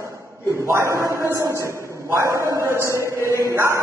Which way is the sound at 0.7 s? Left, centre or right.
Right.